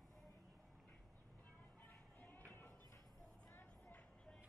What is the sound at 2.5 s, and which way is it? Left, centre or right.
Music, left.